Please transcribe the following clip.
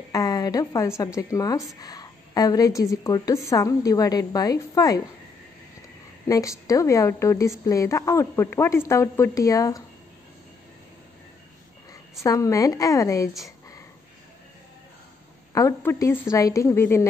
Add 5 subject marks. Average is equal to sum divided by 5. Next we have to display the output. What is the output here? Sum and average. Output is writing within.